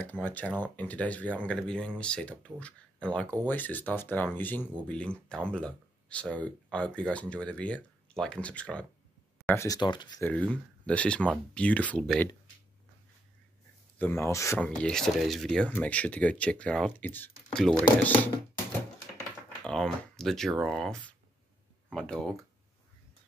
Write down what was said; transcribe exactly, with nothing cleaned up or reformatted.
To my channel. In today's video I'm going to be doing a setup tour, and like always, the stuff that I'm using will be linked down below. So I hope you guys enjoy the video. Like and subscribe. I have to start with the room. This is my beautiful bed. The mouse from yesterday's video, make sure to go check that out, it's glorious. Um, the giraffe, my dog.